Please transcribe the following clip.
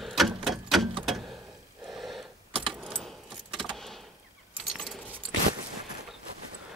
(no speech)